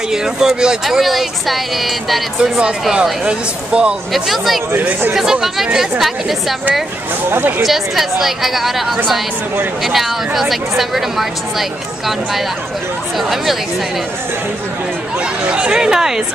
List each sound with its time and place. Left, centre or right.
0.1 s speech: centre
0.8 s speech: centre
2.9 s speech: centre
4.1 s speech: centre
7.2 s speech: right
7.6 s speech: centre
9.8 s speech: centre
15.5 s speech: centre